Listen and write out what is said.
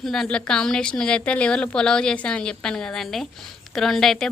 దాంట్లో కాంబినేషన్గా అయితే లివర్లు పులావ్ చేశానని చెప్పాను కదండి. రెండు అయితే.